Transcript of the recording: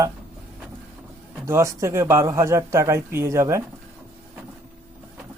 10 থেকে 12 হাজার টাকায় পেয়ে যাবেন।